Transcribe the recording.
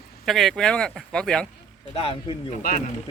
ช่างเอกเป็นไงบ้างอะฟังเสียง ใช้ได้มันขึ้นอยู่ขึ้น